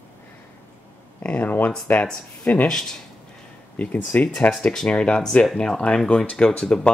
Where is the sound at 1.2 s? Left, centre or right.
Left.